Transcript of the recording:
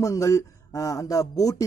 அந்த போட்டிங்.